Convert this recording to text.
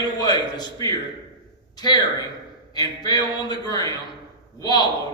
Away the spirit, tearing, and fell on the ground, wallowed.